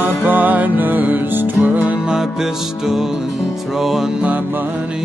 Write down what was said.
My partners, twirling my pistol and throwing my money.